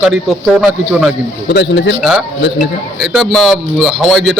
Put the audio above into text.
সরকারি তথ্য না কিছু না কিন্তু। কোথায় শুনেছেন? হ্যাঁ? কোথায় শুনেছেন? এটা হাওয়ায় যেটা।